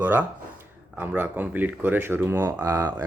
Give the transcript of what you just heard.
করা আমরা কমপ্লিট করে শোরুমও।